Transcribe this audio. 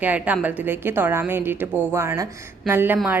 ആയിട്ട് അമ്പലത്തിലേക്ക് തൊഴാൻ വേണ്ടിയിട്ട് പോവുകയാണ്. നല്ല മഴ.